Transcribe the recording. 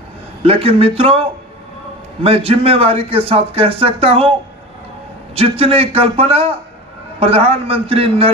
लेकिन मित्रों, मैं जिम्मेवारी के साथ कह सकता हूं, जितनी कल्पना प्रधानमंत्री।